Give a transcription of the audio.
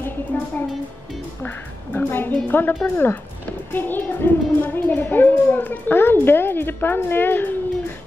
Kau udah pernah? Ada di depannya.